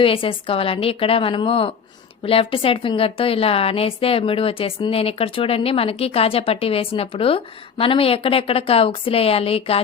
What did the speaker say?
వేసేసుకోవాలండి. ఇక్కడ మనము లెఫ్ట్ సైడ్ ఫింగర్తో ఇలా అనేస్తే ముడి వచ్చేస్తుంది. నేను ఇక్కడ చూడండి, మనకి కాజా పట్టి వేసినప్పుడు మనము ఎక్కడెక్కడ ఉక్సులు వేయాలి,